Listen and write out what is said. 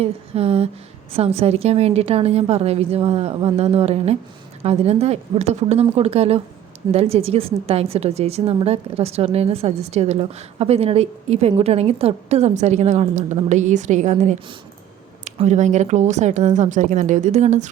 സംസാരിക്കാൻ വേണ്ടിയിട്ടാണ് ഞാൻ പറഞ്ഞത് വന്നതെന്ന് പറയണേ. അതിനെന്താ, ഇവിടുത്തെ ഫുഡ് നമുക്ക് കൊടുക്കാമല്ലോ. എന്തായാലും ചേച്ചിക്ക് thanks കേട്ടോ, ചേച്ചി നമ്മുടെ റെസ്റ്റോറൻറ്റിനെ സജസ്റ്റ് ചെയ്തല്ലോ. അപ്പോൾ ഇതിനിടെ ഈ പെൺകുട്ടിയാണെങ്കിൽ തൊട്ട് സംസാരിക്കുന്ന കാണുന്നുണ്ട് നമ്മുടെ ഈ ശ്രീകാന്തിനെ. അവർ ഭയങ്കര ക്ലോസ് ആയിട്ട് നിന്ന് സംസാരിക്കുന്നുണ്ട്. ഇത് കണ്ട്.